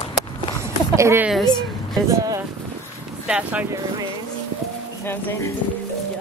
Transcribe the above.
It is. It's Staff Sergeant Ramirez. You know what I'm saying?